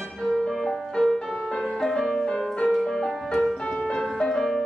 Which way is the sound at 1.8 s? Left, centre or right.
Centre.